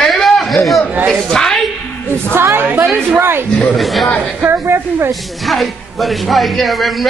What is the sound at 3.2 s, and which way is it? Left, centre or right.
Speech, right.